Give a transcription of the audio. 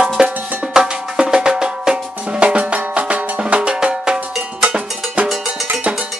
(no speech)